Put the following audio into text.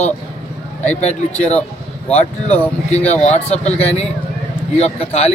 ఐప్యాడ్లు ఇచ్చారో వాటిల్లో ముఖ్యంగా వాట్సాప్లు కానీ ఈ యొక్క ఖాళీ.